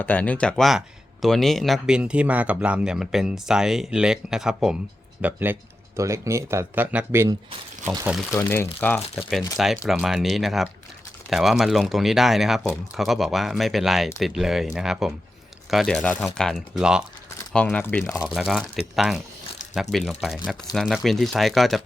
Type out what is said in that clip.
แต่เนื่องจากว่าตัวนี้นักบินที่มากับลำเนี่ยมันเป็นไซส์เล็กนะครับผมแบบเล็กตัวเล็กนี้แต่นักบินของผมอีกตัวหนึ่งก็จะเป็นไซส์ประมาณนี้นะครับ แต่ว่ามันลงตรงนี้ได้นะครับผมเขาก็บอกว่าไม่เป็นไรติดเลยนะครับผม ก็เดี๋ยวเราทำการเลาะห้องนักบินออกแล้วก็ติดตั้ง นักบินลงไปนักบินที่ใช้ก็จะ